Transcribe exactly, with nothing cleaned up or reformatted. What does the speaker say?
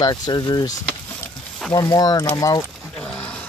Back surgeries. One more and I'm out.